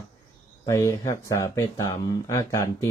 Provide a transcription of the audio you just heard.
ไปฮักษาไปต๋ามอาก๋านตี้